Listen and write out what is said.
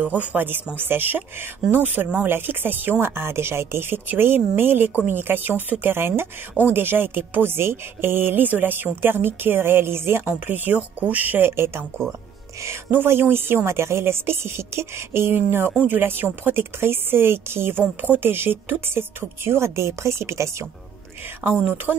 Refroidissement sèche. Non seulement la fixation a déjà été effectuée, mais les communications souterraines ont déjà été posées et l'isolation thermique réalisée en plusieurs couches est en cours. Nous voyons ici un matériel spécifique et une ondulation protectrice qui vont protéger toute cette structure des précipitations. En outre,